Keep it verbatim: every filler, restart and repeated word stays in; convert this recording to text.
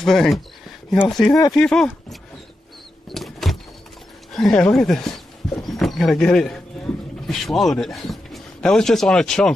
Thing. You all see that, people? Yeah, look at this. Gotta get it. He swallowed it. That was just on a chunk.